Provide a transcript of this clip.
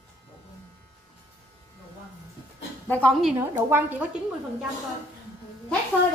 Rồi còn gì nữa? Độ quăng chỉ có 90% thôi. Thép phơi.